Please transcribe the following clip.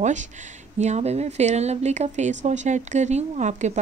Wash. यहाँ पे मैं fair and lovely का face wash add कर रही हूँ। आपके पास।